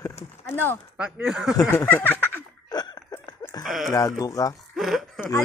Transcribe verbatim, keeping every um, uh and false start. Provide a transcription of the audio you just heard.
Ano? Fuck you. Gago ka.